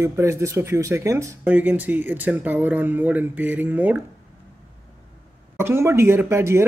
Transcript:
You press this for a few seconds. Now you can see it's in power on mode and pairing mode. Talking about EarPads,